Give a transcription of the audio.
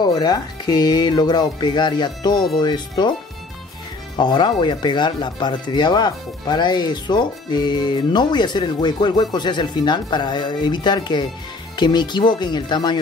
Ahora que he logrado pegar ya todo esto, ahora voy a pegar la parte de abajo. Para eso no voy a hacer el hueco, el hueco se hace al final para evitar que me equivoque en el tamaño.